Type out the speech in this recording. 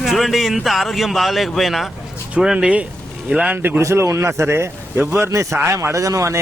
చూడండి, ఇంత ఆరోగ్యం బాగలేకపోయినా చూడండి, ఇలాంటి గుడిసెలో ఉన్నా సరే ఎవరిని సాయం అడగను అనే.